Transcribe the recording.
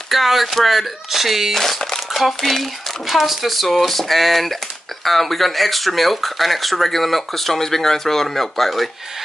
Garlic bread, cheese, coffee, pasta sauce, and we got an extra milk, an extra regular milk because Stormy's been going through a lot of milk lately.